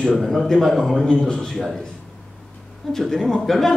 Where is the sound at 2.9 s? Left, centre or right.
Centre.